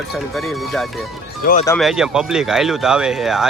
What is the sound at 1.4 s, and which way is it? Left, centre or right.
Speech, left.